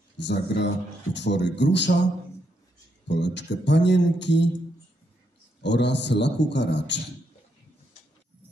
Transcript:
Zagra utwory Grusza, Poleczkę Panienki oraz La Cucaracha.